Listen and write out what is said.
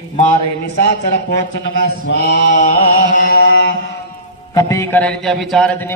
मारे निशाचर पोच नमः स्वाहा। कपि करे विचार।